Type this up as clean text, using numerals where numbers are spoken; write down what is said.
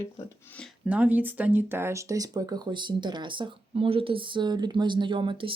На відстані теж, десь по якихось інтересах можете з людьми знайомитись.